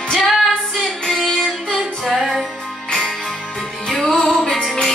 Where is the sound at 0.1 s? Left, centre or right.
Centre.